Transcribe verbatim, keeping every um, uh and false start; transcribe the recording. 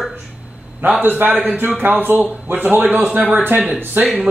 Not this Vatican Two Council, which the Holy Ghost never attended. Satan